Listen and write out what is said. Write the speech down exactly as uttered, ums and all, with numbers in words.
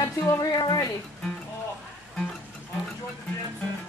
Got two over here already. Oh, I'll enjoy the jam session.